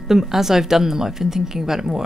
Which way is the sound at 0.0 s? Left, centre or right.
Centre.